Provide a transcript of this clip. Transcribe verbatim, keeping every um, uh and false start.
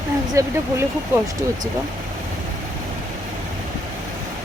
চাবিটা খুলে খুব কষ্ট হচ্ছে গো।